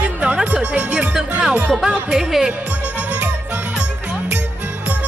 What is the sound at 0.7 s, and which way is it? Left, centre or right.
Speech, centre.